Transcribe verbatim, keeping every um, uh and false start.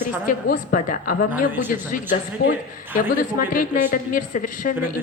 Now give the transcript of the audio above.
Христе Господа, а во мне будет жить Господь, я буду смотреть на этот мир совершенно.